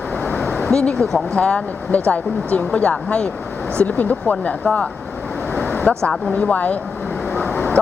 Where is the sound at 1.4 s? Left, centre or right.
Left.